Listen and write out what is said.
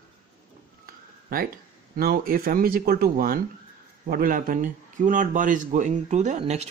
Right now if m is equal to 1, what will happen? Q naught bar is going to the next.